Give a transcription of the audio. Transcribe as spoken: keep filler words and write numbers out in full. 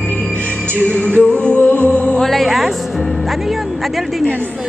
All I Ask? Ano yun? Adele din yun.